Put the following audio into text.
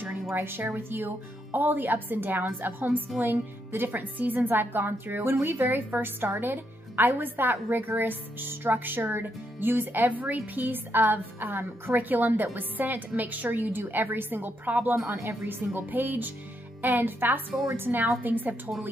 Journey, where I share with you all the ups and downs of homeschooling, the different seasons I've gone through. When we very first started, I was that rigorous, structured, use every piece of curriculum that was sent, make sure you do every single problem on every single page. And fast forward to now, things have totally